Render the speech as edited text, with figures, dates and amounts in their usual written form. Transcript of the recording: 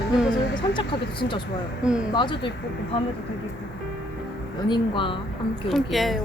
그래서 여기 산책하기도 진짜 좋아요. 낮에도 이쁘고 밤에도 되게 이쁘고. 연인과 함께 오기. 함께.